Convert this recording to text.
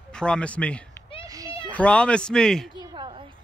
Promise me. Promise me. Pinky promise.